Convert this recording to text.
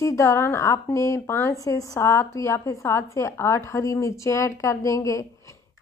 इसी दौरान आपने 5 से 7 या फिर 7 से 8 हरी मिर्चें ऐड कर देंगे।